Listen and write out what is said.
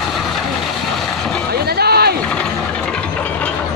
Ayun na, Noy!